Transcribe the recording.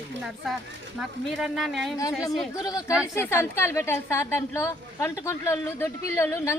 ఉన్నారు సార్. మాకు మీరన్నా న్యాయం దాంట్లో చేసి ముగ్గురు కలిసి సంతకాలు పెట్టాలి సార్. దాంట్లో పంటకుంట్లోళ్ళు, దొడ్డు పిల్లలు.